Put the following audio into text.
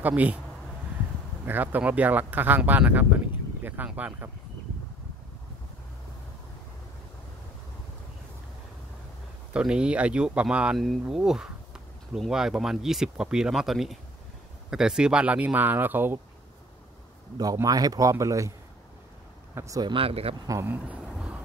ก็มี นะครับ ตรงระเบียงข้างๆบ้านนะครับตอนนี้ระเบียงข้างบ้านครับ ต้นนี้อายุประมาณ ลุงว่าประมาณ20กว่าปีแล้วมั้งตอนนี้ ตั้งแต่ซื้อบ้านหลังนี้มาแล้วเขา ดอกไม้ให้พร้อมไปเลย ครับสวยมากเลยครับหอม